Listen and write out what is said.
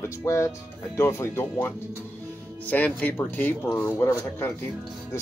It's wet. I definitely don't want sandpaper tape or whatever kind of tape this.